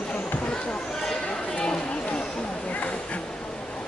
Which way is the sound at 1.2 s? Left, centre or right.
Left.